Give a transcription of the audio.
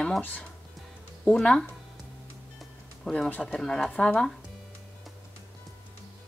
Tenemos una, volvemos a hacer una lazada.